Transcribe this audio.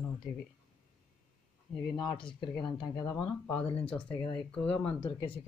ఇవి నాటు చిక్కుడుకాయలు అంటాం కదా మనం, పాదుల నుంచి వస్తాయి కదా ఎక్కువగా మనకు దొరికే.